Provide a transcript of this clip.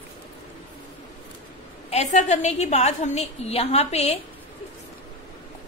ऐसा करने के बाद हमने यहाँ पे।